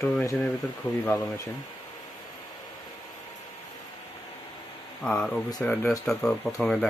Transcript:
মেশিনের ভিতর খুবই ভালো মেশিন। আর অফিসের অ্যাড্রেসটা তো প্রথমে।